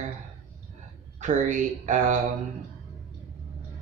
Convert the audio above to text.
Curry.